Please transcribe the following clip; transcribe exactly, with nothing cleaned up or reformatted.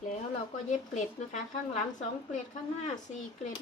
แล้วเราก็เย็บเกล็ดนะคะ ข้างหลังสองเกล็ดข้างหน้าสี่เกล็ด